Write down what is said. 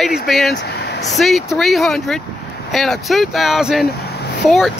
Mercedes-Benz C300 and a 2014.